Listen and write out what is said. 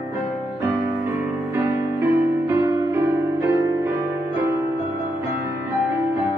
(no speech)